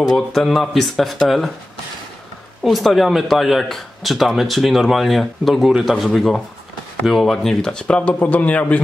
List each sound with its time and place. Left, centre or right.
0.0 s speech: centre
2.6 s speech: centre